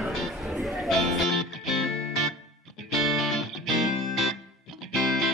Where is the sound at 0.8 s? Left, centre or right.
Centre.